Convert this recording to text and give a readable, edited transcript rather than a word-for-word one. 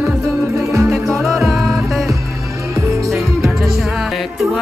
Colorate.